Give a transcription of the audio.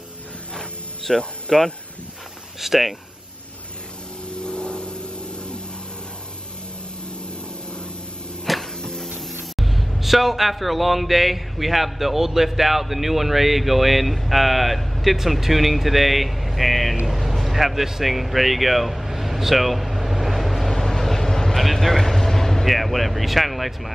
So, gone, staying. So after a long day, we have the old lift out, the new one ready to go in. Did some tuning today and have this thing ready to go. So I didn't do it. Yeah, whatever. You shining lights in my